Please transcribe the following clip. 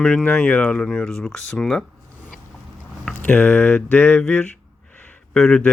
Formülünden yararlanıyoruz bu kısımda. D1 bölü